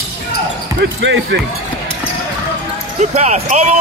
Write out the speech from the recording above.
Good spacing. Good pass. All the